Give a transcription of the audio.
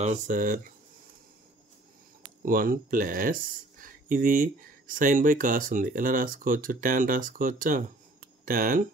Answer 1 plus ఇది sign by cos ఉంది, ఎలా రాసుకోవచ్చు? ట్యాన్ రాసుకోవచ్చా? ట్యాన్.